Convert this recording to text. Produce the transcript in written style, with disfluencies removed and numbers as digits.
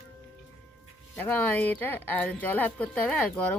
দেখো আমার এটা আর জল হাত করতে হবে, আর গরম।